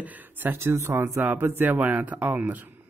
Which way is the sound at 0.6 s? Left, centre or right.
Right.